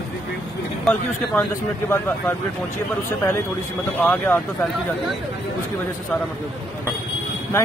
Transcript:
Call की उसके 5-10 minute के बाद फायर ब्रिगेड पहुंची है, पर उससे पहले थोड़ी सी मतलब आग तो फैलती जाती है, उसकी वजह से सारा मतलब।